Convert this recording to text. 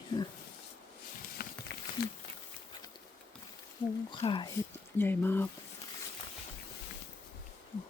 โอ้ขาเห็ดใหญ่มาก